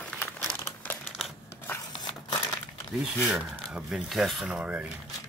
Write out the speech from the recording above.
These here I've been testing already.